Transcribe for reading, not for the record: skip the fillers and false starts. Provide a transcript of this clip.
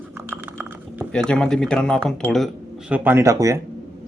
याच्यामध्ये मित्रांनो आपण थोडंसं पाणी टाकूया.